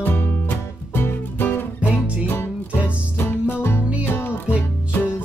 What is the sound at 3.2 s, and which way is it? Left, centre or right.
Music, left.